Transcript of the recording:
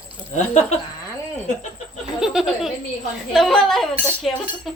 คู่กัน ลูกเขยไม่มีคอนเทนต์ แล้วเมื่อไหรมันจะเค็ม